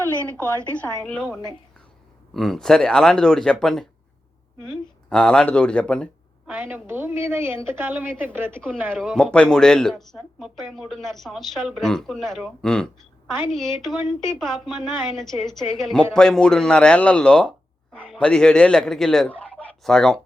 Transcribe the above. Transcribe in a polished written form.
లేని క్వాలిటీస్ ఆయనలో ఉన్నాయి. సరే, అలాంటిది ఒకటి చెప్పండి. అలాంటిది ఒకటి చెప్పండి. ఆయన భూమి మీద ఎంతకాలం అయితే బ్రతికున్నారో, 33 ఏళ్ళు. 33.5 సంవత్సరాలు బ్రతికున్నారు. ఆయన ఎటువంటి పాపమన్నా ఆయన చేయగలిగారు. 33.5 ఏళ్లలో 17 ఏళ్ళు ఎక్కడికి వెళ్ళారు? సగం.